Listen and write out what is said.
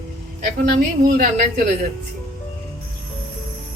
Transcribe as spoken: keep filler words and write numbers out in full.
এখন আমি মূল রান্নায় চলে যাচ্ছি।